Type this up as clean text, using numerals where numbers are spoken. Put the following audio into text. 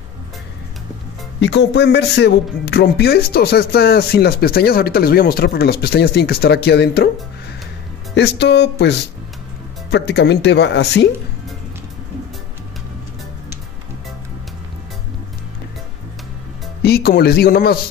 Y como pueden ver, se rompió esto, o sea, está sin las pestañas. Ahorita les voy a mostrar porque las pestañas tienen que estar aquí adentro. Esto, pues, prácticamente va así. Y como les digo, nada más